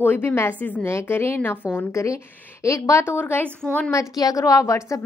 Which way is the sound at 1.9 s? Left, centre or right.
Left.